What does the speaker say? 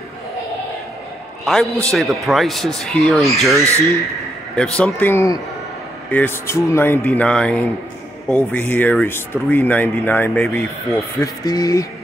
I will say the prices here in Jersey, if something is $2.99, over here is $3.99, maybe $4.50.